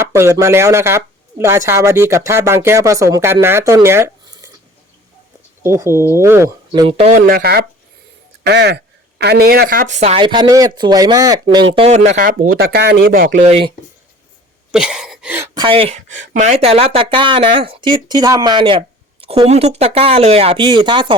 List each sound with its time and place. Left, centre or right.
0.0 s speech: centre
5.6 s speech: centre
14.7 s speech: centre; by 21.2 s right